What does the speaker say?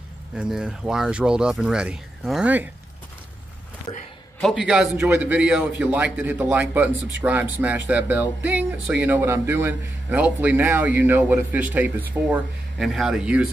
And then wires rolled up and ready. All right. Hope you guys enjoyed the video. If you liked it, hit the like button, subscribe, smash that bell, ding, so you know what I'm doing. And hopefully now you know what a fish tape is for and how to use it.